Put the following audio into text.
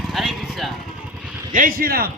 Hare Krishna, Jai Sriram.